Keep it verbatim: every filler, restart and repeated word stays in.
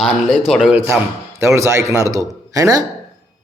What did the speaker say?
आणलंय, थोडा वेळ थांब, त्यावेळेस ऐकणार तो, है ना?